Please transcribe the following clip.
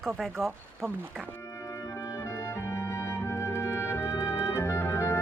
Pomnika.